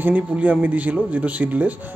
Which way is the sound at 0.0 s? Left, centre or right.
Centre.